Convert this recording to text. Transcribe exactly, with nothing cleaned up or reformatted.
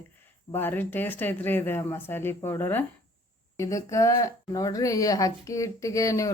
ಭಾರಿ ಟೇಸ್ಟ್ ಐತ್ರಿ ಇದು ಮಸಾಲೆ ಪೌಡರ. ಇದಕ್ಕೆ ನೋಡ್ರಿ, ಈ ಅಕ್ಕಿ ಹಿಟ್ಟಿಗೆ ನೀವು.